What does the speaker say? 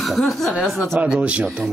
それはそのあ、どうしようと。